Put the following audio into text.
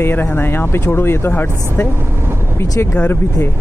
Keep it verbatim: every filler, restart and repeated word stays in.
ये रहना है। यहाँ पे छोड़ो, ये तो हट्स थे, पीछे घर भी थे।